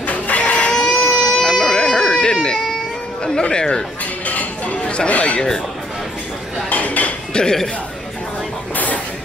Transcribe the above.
I know that hurt, didn't it? I know that hurt. Sound like it hurt.